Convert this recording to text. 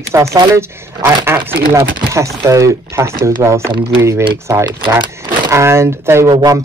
Style salad. I absolutely love pesto pasta as well, so I'm really, really excited for that. And they were £1.